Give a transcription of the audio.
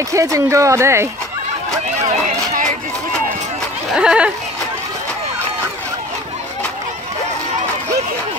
The kids can go all day. I know, I'm getting tired just looking at them.